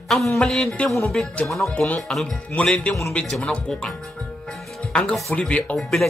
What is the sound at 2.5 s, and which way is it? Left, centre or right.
Speech, centre.